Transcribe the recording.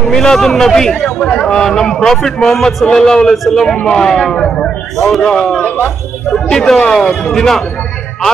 ಮೀಲಾದುನ್ ನಬಿ, ನಮ್ಮ ಪ್ರಾಫಿಟ್ ಮೊಹಮ್ಮದ್ ಸಲ್ಲಲ್ಲಾಹು ಅಲೈಹಿ ವಸಲ್ಲಂ ಅವರ ಹುಟ್ಟಿದ ದಿನ. ಆ.